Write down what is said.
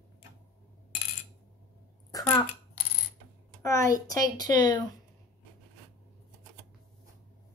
Crap. Right, take two.